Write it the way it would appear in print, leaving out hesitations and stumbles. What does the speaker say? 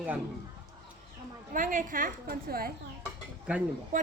กัน ว่าไงคะ คนสวย กันบ่